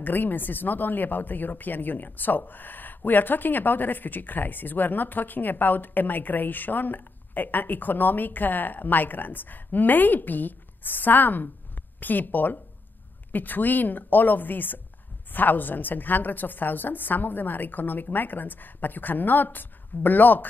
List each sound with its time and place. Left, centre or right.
0.0 s speech: left